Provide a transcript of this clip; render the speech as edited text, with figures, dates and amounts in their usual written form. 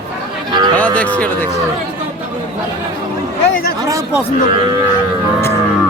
হ্যাঁ, দেখছি, এটা দেখছি। আমরা পছন্দ করি।